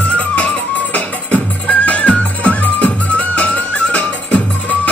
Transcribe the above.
(no speech)